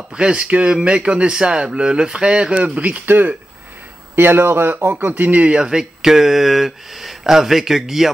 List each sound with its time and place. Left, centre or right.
0.1 s speech: right
1.3 s speech: centre
2.6 s speech: right
4.1 s speech: right
5.1 s speech: right
5.5 s speech: centre